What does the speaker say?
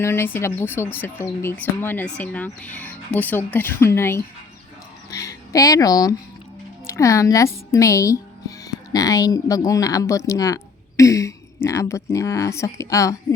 Kanunay sila busog sa tubig. So mo na silang busog kanunay. Pero last May na ay bagong naabot nga oh.